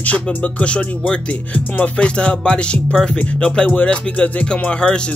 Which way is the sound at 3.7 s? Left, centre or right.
Left.